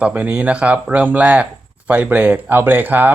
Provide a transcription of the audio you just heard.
ต่อไปนี้นะครับ เริ่มแรกไฟเบรกเอาเบรกครับ